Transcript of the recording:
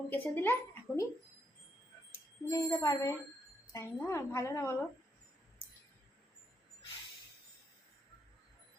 কেচে দিলে এখনই মিলে দিতে পারবে, তাই না? ভালো না বলো?